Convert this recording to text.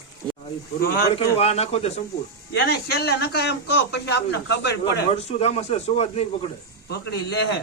આ ઈ ભરવું. ખરેખર આ નાખો તે સંપૂર્ણ. એને છેલ્લે નખાય એમ કહો, પછી આપને ખબર પડે. મરસું તો આમાં છે, સ્વાદ નહીં પકડે. પકડી લે હે.